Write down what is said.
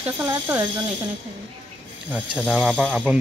চালায় তো এর জন্য এখানে থাকি। আচ্ছা, আপন।